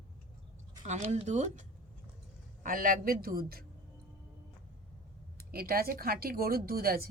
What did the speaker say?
আমুল দুধ, আর লাগবে দুধ। এটা আছে খাঁটি গরুর দুধ আছে।